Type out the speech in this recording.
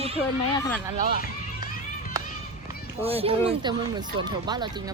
เทิร์นไหมอะขนาดนั้นแล้วอะ เฮ้ย เชี่ยมึงแต่มันเหมือนสวนแถวบ้านเราจริงนะ